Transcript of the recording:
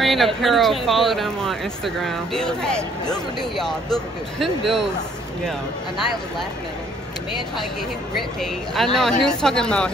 Apparel, follow them on Instagram. Bills were due, y'all. Bills were due. His bills, yeah. Anaya was laughing at him. The man trying to get his rent paid. I know, he was talking about.